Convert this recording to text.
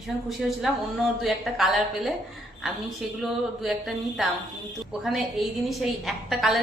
ভীষণ খুশি হয়েছিলাম। অন্য দু একটা কালার পেলে আমি সেগুলো দু একটা নিতাম, কিন্তু ওখানে এই জিনিস এই একটা কালার।